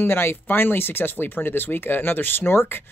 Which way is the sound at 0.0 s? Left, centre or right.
Left.